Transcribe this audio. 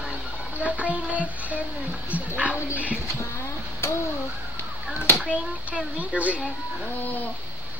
Look, I need to reach it. Oh. I'm going to reach it. Oh.